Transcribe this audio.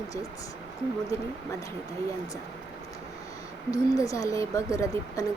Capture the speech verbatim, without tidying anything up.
म्हणजेच कुमुदिनी मधाळेताई यांचा. धुंद झाले बघ रदीप अन.